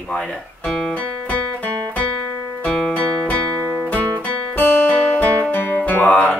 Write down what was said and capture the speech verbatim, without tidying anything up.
Minor. One.